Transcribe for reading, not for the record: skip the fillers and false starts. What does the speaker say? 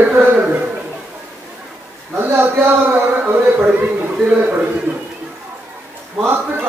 കെട്ടിടങ്ങൾ, നല്ല അധ്യാപകർ അവരെ പഠിപ്പിക്കും, കുട്ടികളെ പഠിപ്പിക്കും. സ്മാർട്ട്.